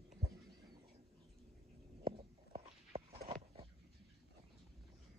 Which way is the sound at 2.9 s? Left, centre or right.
Right.